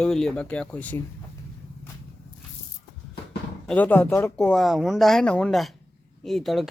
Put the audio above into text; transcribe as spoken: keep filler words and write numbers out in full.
જોઈ લ્યો બાકી આખો સીન. જો તો આ તડકો, આ હોન્ડા હે ને હોન્ડા, એ તડકે.